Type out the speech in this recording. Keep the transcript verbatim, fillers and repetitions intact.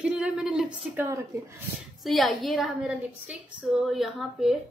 नहीं रहा मैंने लिपस्टिक कहाँ रखी। सो या ये रहा मेरा लिपस्टिक। सो यहाँ पे।